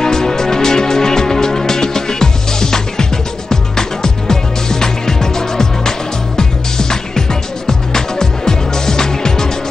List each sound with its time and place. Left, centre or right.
0.0 s music: centre